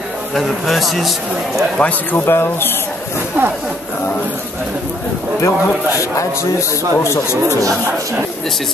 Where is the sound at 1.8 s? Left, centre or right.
Left.